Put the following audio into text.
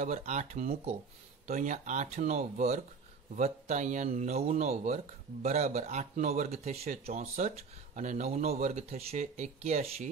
8 મૂકો તો અહીંયા 8નો વર્ગ વત્તા અહીંયા 9નો વર્ગ બરાબર 8નો વર્ગ થશે 64 અને 9નો વર્ગ થશે 81.